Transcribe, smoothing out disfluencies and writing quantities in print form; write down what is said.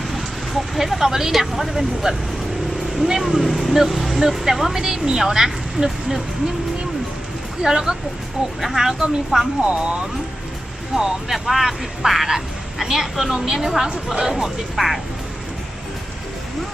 บุกเทสสตรอเบอรี่เนี่ยเขาก็จะเป็นบุกแบบ นิ่มหนึบหนึบแต่ว่าไม่ได้เหนียวนะหนึบหนึบนิ่มนิ่มเคี้ยวแล้วก็กรุบกรุบนะคะ แล้วก็มีความหอม หอมแบบว่าติดปากอ่ะ อันเนี้ยตัวนมเนี้ยมีความรู้สึกว่าเออหอมติดปาก